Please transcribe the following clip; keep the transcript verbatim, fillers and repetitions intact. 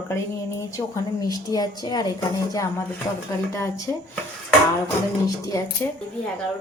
তরকারি নিয়ে নিয়েছি, ওখানে মিষ্টি আছে, আর এখানে যে আমাদের তরকারিটা আছে, আর ওখানে মিষ্টি আছে। এগারো।